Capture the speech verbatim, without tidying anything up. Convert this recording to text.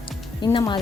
இந்த மாதிரி.